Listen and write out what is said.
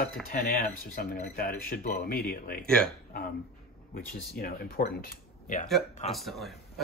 Up to 10 amps or something like that, it should blow immediately. Yeah. Which is, you know, important. Yeah. Yep, pop. Instantly.